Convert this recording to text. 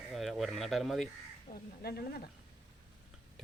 ഒരെണ്ണം നട്ടാലും മതി. ഒരെണ്ണം, രണ്ടെണ്ണം നടാം.